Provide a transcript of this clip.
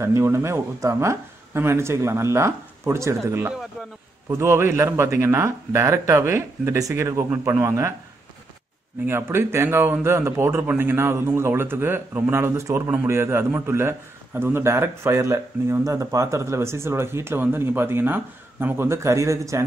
தண்ணி ஒன்றுமே ஊற்றாமல் நம்ம என்ன செய்யலாம், நல்லா பொடிச்சு எடுத்துக்கலாம். பொதுவாகவே எல்லோரும் பார்த்தீங்கன்னா டைரெக்டாகவே இந்த டெசிகேட்டட் கோகோனட் பண்ணுவாங்க. நீங்கள் அப்படி தேங்காவை வந்து அந்த பவுட்ரு பண்ணிங்கன்னா அது வந்து உங்களுக்கு அவ்வளோத்துக்கு ரொம்ப நாள் வந்து ஸ்டோர் பண்ண முடியாது. அது மட்டும் இல்லை, அது வந்து டைரக்ட் ஃபயரில் நீங்கள் வந்து அந்த பாத்திரத்தில் வெசிசலோட ஹீட்டில் வந்து நீங்கள் பார்த்தீங்கன்னா நமக்கு வந்து கறிறதுக்கு சான்ஸ்.